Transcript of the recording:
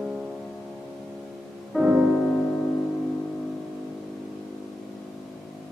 (no speech)